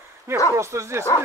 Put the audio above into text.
Не, просто здесь.